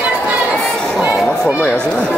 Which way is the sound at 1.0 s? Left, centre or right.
Right.